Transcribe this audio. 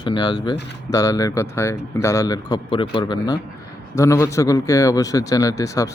আসবে। দালালের কথায়, দালালের খপ্পরে পড়বেন না। ধন্যবাদ সকলকে। অবশ্যই চ্যানেলটি।